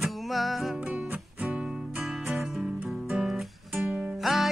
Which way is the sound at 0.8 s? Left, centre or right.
Right.